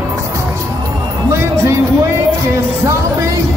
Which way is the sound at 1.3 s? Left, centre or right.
Right.